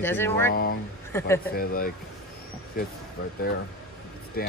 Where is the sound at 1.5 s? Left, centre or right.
Left.